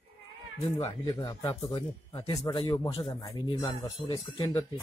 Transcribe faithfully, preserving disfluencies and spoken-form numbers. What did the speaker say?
जुन हामीले प्राप्त गर्यौँ त्यसबाट यो मोसर हामी निर्माण गर्छौँ र यसको टेन्डर।